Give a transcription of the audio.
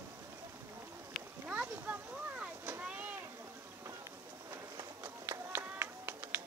Non, c'est pas moi, c'est Maëlle.